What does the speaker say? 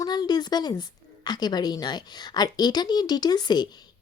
Disbalance একেবারেই নয়। আর এটা নিয়ে ডিটেলসে।